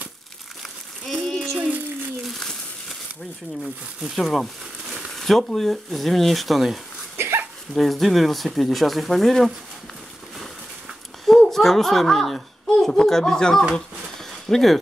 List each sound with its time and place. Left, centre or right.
0.6 s a sound: centre
2.2 s crumpling: centre
4.0 s speech: centre
7.2 s hiccup: right
7.7 s speech: centre
11.2 s a child's voice: centre